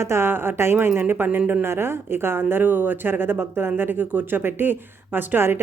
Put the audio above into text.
Time అయిందండి 12:30. ఇక అందరూ వచ్చారు కదా, భక్తులందరికీ కూర్చోపెట్టి ఫస్ట్ అరిటాకు.